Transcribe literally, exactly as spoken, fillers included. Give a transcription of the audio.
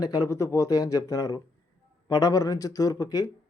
కలుపుతూ పోతాయని చెప్తున్నారు. పడమర నుంచి తూర్పుకి.